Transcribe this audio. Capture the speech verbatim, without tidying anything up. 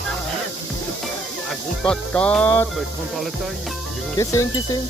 กอดกอด Bah, prends par la taille. Kissing, kissing.